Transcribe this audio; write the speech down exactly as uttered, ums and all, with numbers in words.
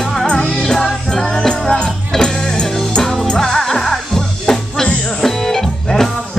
Jesus turned around. I was riding with a friend, and I